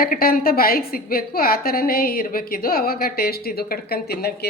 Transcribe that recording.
ಕಟ ಅಂತ ಬಾಯಿಗೆ ಸಿಗಬೇಕು, ಆ ಥರನೇ ಇರಬೇಕಿದು. ಅವಾಗ ಟೇಸ್ಟ್ ಇದು ಕಡ್ಕೊಂಡು ತಿನ್ನೋಕ್ಕೆ.